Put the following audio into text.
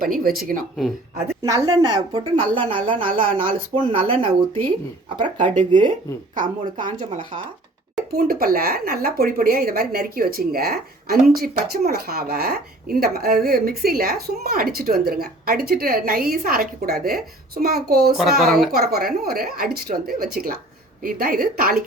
பண்ணி வச்சுக்கணும். அது நல்லெண்ணெய் போட்டு நல்லா நல்லா நல்லா 4 ஸ்பூன் நல்லெண்ணெய் ஊற்றி, அப்புறம் கடுகு, 3 காஞ்ச மிளகா, பூண்டு பல்ல நல்லா பொடி பொடியாக இதை மாதிரி நறுக்கி வச்சுங்க. 5 பச்சை மிளகாவை இந்த இது மிக்சியில் சும்மா அடிச்சுட்டு வந்துருங்க. அடிச்சுட்டு நைஸாக அரைக்கக்கூடாது, சும்மா கோஸாக கொர கொரன்னு ஒரு அடிச்சுட்டு வந்து வச்சுக்கலாம். இதுதான் இது தாளி.